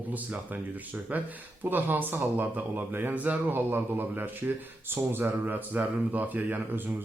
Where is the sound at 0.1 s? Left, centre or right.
Right.